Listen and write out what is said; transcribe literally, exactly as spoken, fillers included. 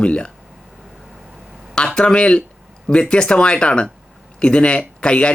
അത്രമേൽ വ്യത്യസ്തമായിട്ടാണ് ഇതിനെ കൈകാര്യം.